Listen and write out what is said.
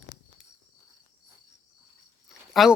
Algo.